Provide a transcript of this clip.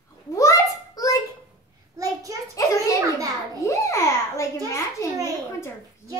What? Like just dream about it. Yeah, like imagine unicorns are real.